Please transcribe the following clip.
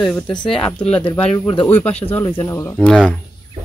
হয়ে পড়তেছে আব্দুল্লাহদের বাড়ির উপর দিয়ে, ওই পাশে জল হয়েছে না বলো? না।